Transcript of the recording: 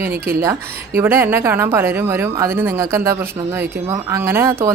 എനിക്കില്ല. ഇവിടെ എന്നെ കാണാൻ പലരും വരും, അതിന് നിങ്ങൾക്ക് എന്താ പ്രശ്നം എന്ന് ചോദിക്കുമ്പം അങ്ങനെ.